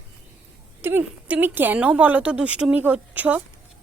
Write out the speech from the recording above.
তুমি তুমি কেন বলো তো দুষ্টুমি করছো?